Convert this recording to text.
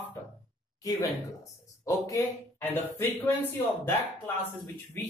After given classes. Okay, and the frequency of that classes which we